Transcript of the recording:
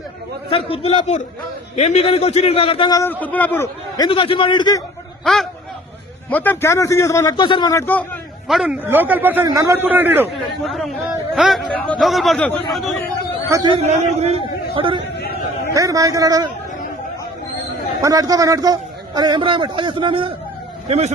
Sir, Quthbullapur ఏం మీకు వచ్చింది నాకు అర్థం కాదు. కుత్బుల్లాపూర్ ఎందుకు వచ్చింది వాడు వీడికి? ఆ? మొత్తం క్యాన్వాసింగ్ చేసి వాడు పట్టుకో సార్, వాడు పట్టుకో. వాడు లోకల్ పర్సన్, నన్ను పట్టుకుంటున్నాడు వీడు. లోకల్ పర్సన్ మనం పట్టుకో, మనం పట్టుకో. అరే, ఏం రా చేస్తున్నా మీద ఏం?